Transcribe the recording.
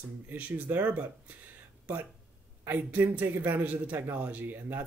Some issues there, but I didn't take advantage of the technology, and